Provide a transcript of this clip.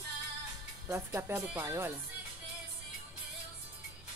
Pra ficar perto do pai, olha.